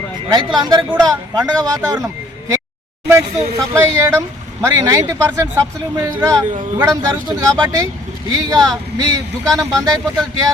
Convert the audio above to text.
రైతులందరికీ కూడా పండుగ వాతావరణం. గవర్నమెంట్స్ సప్లై చేయడం మరి 90% సబ్సిడీ మీద ఇవ్వడం జరుగుతుంది. కాబట్టి ఇక మీ దుకాణం బంద్ అయిపోతుంది.